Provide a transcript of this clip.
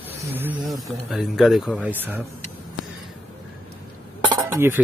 और इनका देखो भाई साहब, ये।